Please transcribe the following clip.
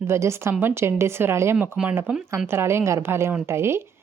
ధ్వజస్తంభం, చండీశ్వరాలయం, ముఖమండపం, అంతరాలయం, గర్భాలయం ఉంటాయి.